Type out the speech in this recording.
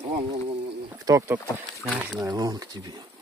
Вон, вон, вон, вон. Кто? Не знаю, вон к тебе.